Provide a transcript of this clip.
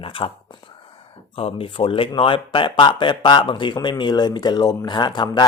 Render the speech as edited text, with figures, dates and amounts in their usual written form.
นะครับ ก็มีฝนเล็กน้อยแปะปะแปะปะบางทีก็ไม่มีเลยมีแต่ลมนะฮะทำได้